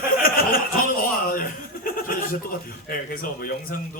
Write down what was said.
저는 안 해요. 저는 진짜 똑같아요. 네, 그래서 뭐 영상도.